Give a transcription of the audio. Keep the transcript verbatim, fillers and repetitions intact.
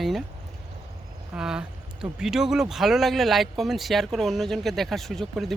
না। তো ভিডিওগুলো ভালো লাগলে like, comment, share করে অন্যজনকে দেখার সুযোগ করে দেবেন।